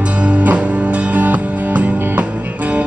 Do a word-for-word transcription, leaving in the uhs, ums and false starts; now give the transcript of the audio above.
(no speech)